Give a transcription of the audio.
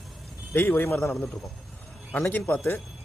Daily ஒரே மாதிரி தான் நடந்துகிட்ருக்கும். அன்னைக்குன்னு பார்த்து.